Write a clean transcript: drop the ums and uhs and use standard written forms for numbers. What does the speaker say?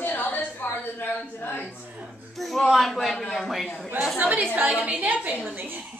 All this farther than Arlington Heights. Well, I'm glad we didn't wait for Well, somebody's probably gonna be napping when they.